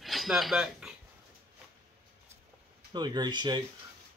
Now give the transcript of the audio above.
Snapback. Really great shape.